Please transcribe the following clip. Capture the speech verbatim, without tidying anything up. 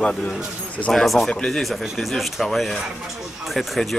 De saison d'avant. Ouais, ça fait plaisir, ça fait plaisir. Je travaille très très dur.